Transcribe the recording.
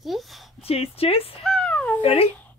Cheese, cheese. Ready?